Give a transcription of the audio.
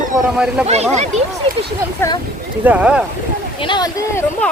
போகிற மாதிரிலாம் போனோம். Deep sea fish வம்சா. இதா? ஏன்னா வந்து ரொம்ப.